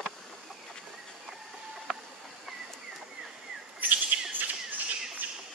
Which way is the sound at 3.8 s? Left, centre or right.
Right.